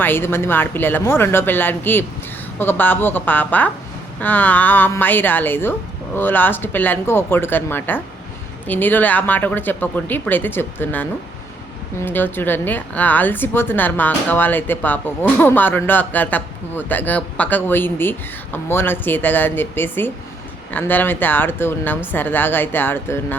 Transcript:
5 మంది ఆడపిల్లలము. రెండో పిల్లానికి ఒక బాబు ఒక పాప. ఆ అమ్మాయి రాలేదు. లాస్ట్ పిల్లానికి ఒక కొడుకు అనమాట. ఇన్ని రోజులు ఆ మాట కూడా చెప్పకుంటే ఇప్పుడైతే చెప్తున్నాను. చూడండి, అలసిపోతున్నారు మా అక్క వాళ్ళైతే పాపము. మా రెండో అక్క తప్పు పక్కకు పోయింది, అమ్మో నాకు చేతగా అని చెప్పేసి. అందరం అయితే ఆడుతూ ఉన్నాము, సరదాగా అయితే ఆడుతూ ఉన్నాము.